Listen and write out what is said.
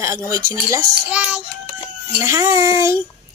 Ang way chinilas. Na hi.